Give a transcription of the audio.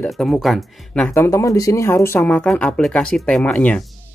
Tidak temukan. Nah, teman-teman di sini harus samakan aplikasi temanya.